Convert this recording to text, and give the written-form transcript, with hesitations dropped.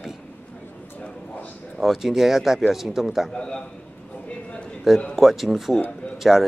哦，今天要代表行动党跟郭金富家人。